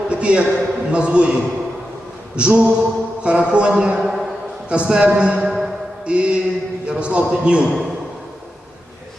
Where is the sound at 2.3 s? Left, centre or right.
Right.